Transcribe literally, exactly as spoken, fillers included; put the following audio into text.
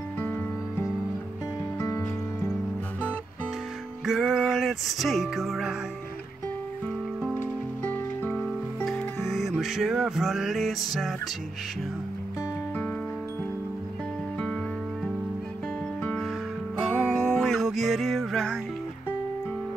Girl, let's take a ride in my Chevrolet Citation. Oh, we'll get it right.